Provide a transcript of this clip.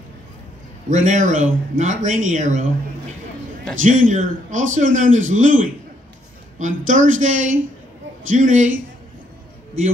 Raniero, not Rainiero, Jr., also known as Louie. On Thursday, June 8th, the